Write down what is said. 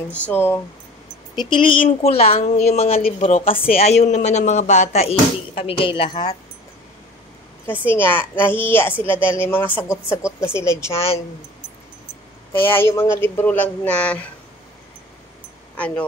So, pipiliin ko lang yung mga libro kasi ayaw naman ng mga bata ipamigay lahat. Kasi nga, nahiya sila dahil may mga sagot-sagot na sila dyan. Kaya yung mga libro lang na ano,